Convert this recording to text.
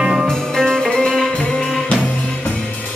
(no speech)